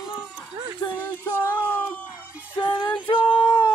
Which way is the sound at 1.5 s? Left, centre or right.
Left.